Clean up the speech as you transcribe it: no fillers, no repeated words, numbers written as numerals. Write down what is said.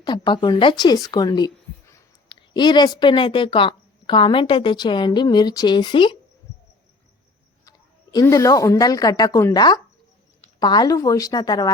తప్పకుండా చేసుకోండి. ఈ రెసిపీని అయితే కామెంట్ అయితే చేయండి మీరు చేసి. ఇందులో ఉండలు కట్టకుండా పాలు పోసిన తర్వాత.